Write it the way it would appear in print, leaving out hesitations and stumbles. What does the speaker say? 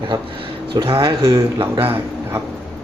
นะครับ สุดท้ายคือเหลาได้นะครับ